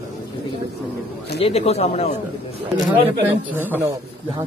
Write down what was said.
ये देखो सामने। यहाँ के पंच हैं, यहाँ।